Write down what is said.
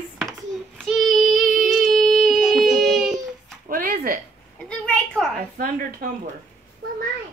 Cheese. What is it? It's a red car. A Thunder Tumbler. What mine?